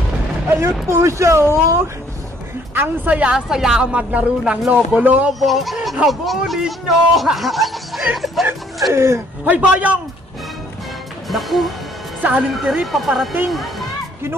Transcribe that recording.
Ayun po siya, oh. Ang saya-saya maglaro ng lobo-lobo. Habulin nyo! Hoy, Bayong! Naku, sa Aling Tiri paparating.